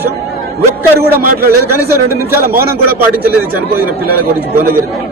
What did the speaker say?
ఒక్కరు కూడా మాట్లాడలేదు. కనీసం 2 నిమిషాల మౌనం కూడా పాటించలేదు చనిపోయిన పిల్లల గురించి భువనగిరిలో.